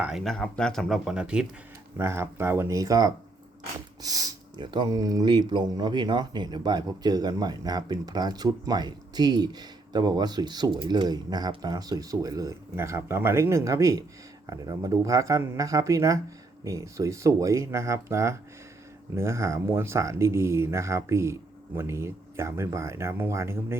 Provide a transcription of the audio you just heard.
ายนะครับนะสำหรับวันอาทิตย์นะครับนะวันนี้ก็ เดี๋ยวต้องรีบลงเนาะพี่เนาะนี่เดี๋ยวบ่ายพบเจอกันใหม่นะครับเป็นพระชุดใหม่ที่จะบอกว่าสวยๆเลยนะครับนะสวยๆเลยนะครับนะหมายเลขหนึ่งครับพี่เดี๋ยวเรามาดูพระกันนะครับพี่นะนี่สวยๆนะครับนะ เนื้อหามวลสารดีๆนะครับพี่วันนี้ยามไม่บ่ายนะเมื่อวานนี้ก็ไม่ได้